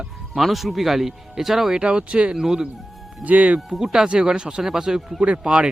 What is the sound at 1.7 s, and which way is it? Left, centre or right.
Speech, right.